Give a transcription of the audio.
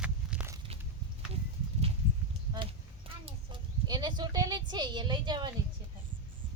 એને છૂટેલી જ છે, એ લઈ જવાની જ છે.